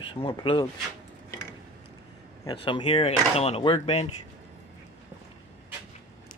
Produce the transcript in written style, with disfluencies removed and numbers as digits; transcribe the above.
Some more plugs. Got some here, I got some on the workbench.